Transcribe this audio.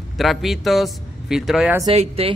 Trapitos, filtro de aceite.